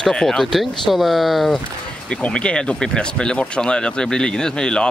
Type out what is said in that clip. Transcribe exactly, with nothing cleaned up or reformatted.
Skal få til ting, så det Vi kom ikke helt opp i presspillet vårt, sånn at vi blir liggende så mye lavt.